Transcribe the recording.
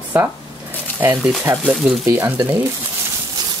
Up, and the tablet will be underneath.